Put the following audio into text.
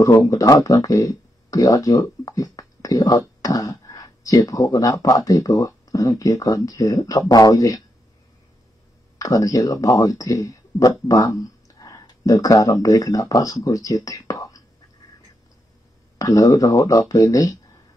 រួមក៏ដោយ ប៉ុន្តែគេអត់យក គេអត់ថាជាពហុគណបក្សទេ ព្រោះហ្នឹងគេគ្រាន់ជាលបោយទេ គ្រាន់ជាលបោយទេ បិទបាំងនៅការរំលាយគណបក្សសង្គ្រោះជាតិទេបង។ ឥឡូវរហូតដល់ពេលនេះ។